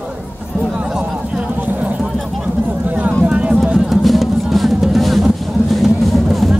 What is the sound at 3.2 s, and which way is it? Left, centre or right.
Run, right.